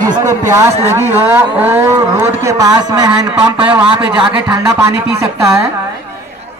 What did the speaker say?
जिसको प्यास लगी हो वो रोड के पास में हैंडपंप है, वहाँ पे जाके ठंडा पानी पी सकता है।